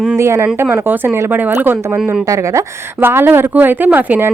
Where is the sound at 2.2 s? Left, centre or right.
Right.